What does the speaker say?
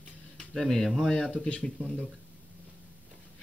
Remélem, halljátok is, mit mondok.